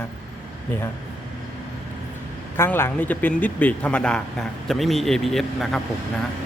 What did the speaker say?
นี่ฮะ ข้างหลังนี่จะเป็นดิสเบรกธรรมดานะฮะจะไม่มี ABS นะครับผมนะฮะ